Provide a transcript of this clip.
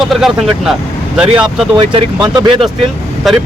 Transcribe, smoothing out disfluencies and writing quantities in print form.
पत्रकार संघटना जरी आपसात वैचारिक मतभेद असतील तरी.